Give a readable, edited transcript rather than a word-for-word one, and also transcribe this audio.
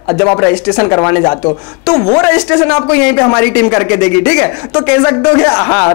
जब आप रजिस्ट्रेशन करवाने जाते हो, तो वो रजिस्ट्रेशन आपको यहीं पे हमारी टीम करके देगी, ठीक है। तो कह सकते हो कि हाँ।